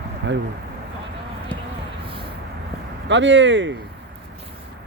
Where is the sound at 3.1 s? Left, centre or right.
Right.